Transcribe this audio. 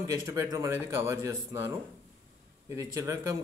Guest bedroom అనేది cover చేస్తున్నాను. ఇది చిల్డ్రన్ కమ్.